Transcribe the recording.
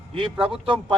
ఈ ప్రభుత్వం.